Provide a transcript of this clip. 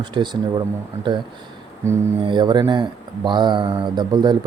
Station ఇవ్వడము, అంటే ఎవరైనా బాగా దెబ్బలు తగిలి.